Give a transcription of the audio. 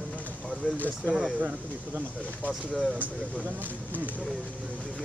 6,000 చేస్తే ఫాస్ట్గా.